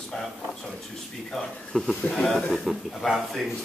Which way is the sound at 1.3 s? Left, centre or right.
Centre.